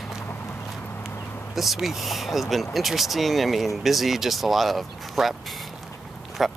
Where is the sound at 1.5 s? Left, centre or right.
Centre.